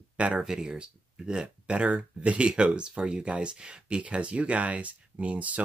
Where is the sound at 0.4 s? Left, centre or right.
Centre.